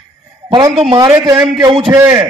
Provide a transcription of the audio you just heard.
પરંતુ મારે તો એમ કેવું છે.